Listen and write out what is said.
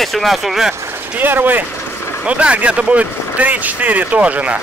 Здесь у нас уже первый. Ну да, где-то будет 3-4 тоже на.